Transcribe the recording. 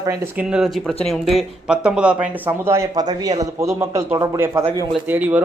Point skin allergy பிரச்சனை உண்டு. 19வது point சமுதாய பதவி அல்லது பொதுமக்கள் தொடர்புடைய பதவி உங்களை தேடி வரும்.